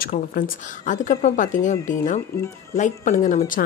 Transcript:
வச்சுக்கோங்க ஃப்ரெண்ட்ஸ். அதுக்கப்புறம் பார்த்தீங்க அப்படின்னா லைக் பண்ணுங்கள் நம்ம சேனல்.